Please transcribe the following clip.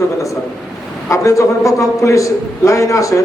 হবে না স্যার। আপনি যখন প্রথম পুলিশ লাইনে আসেন।